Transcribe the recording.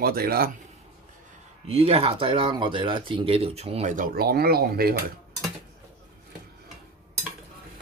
我哋啦，魚嘅下低啦，我哋啦煎幾條蔥喺度，晾一晾起佢。